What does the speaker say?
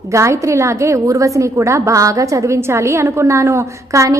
గాయత్రిలాగే ఊర్వశిని కూడా బాగా చదివించాలి అనుకున్నాను. కానీ